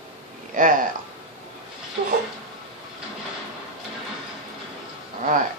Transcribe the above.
Yeah. Alright.